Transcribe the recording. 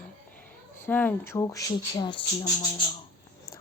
Sen çok şekersin ama ya.